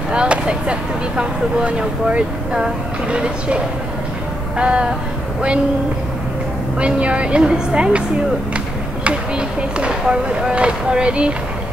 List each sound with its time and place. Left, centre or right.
0.1 s speech: centre
6.8 s speech: right
9.6 s speech: centre